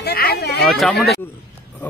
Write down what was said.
Chamunda.